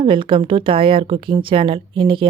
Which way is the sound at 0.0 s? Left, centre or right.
Centre.